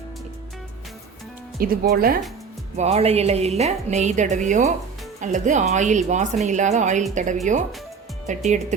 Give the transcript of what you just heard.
இதுபோல் வாழை இலையில் நெய் தடவியோ அல்லது ஆயில், வாசனை இல்லாத ஆயில் தடவியோ தட்டி எடுத்து.